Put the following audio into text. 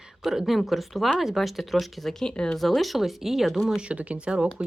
Ним користувалась, бачите, трошки залишилось, і я думаю, що до кінця року.